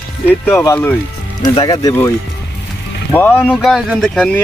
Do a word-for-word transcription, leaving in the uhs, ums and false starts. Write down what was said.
এই তো ভালোই। জায়গা দেবই। বনুকা দেখা।